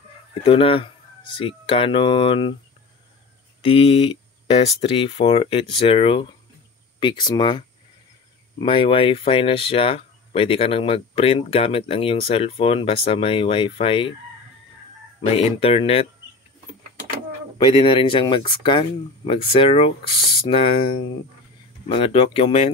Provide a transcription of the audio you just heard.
Ito na, si Canon TS3480 Pixma. May wifi na siya. Pwede ka nang mag-print gamit ang iyong cellphone basta may wifi, may internet. Pwede na rin siyang mag-scan, mag-xerox ng mga document.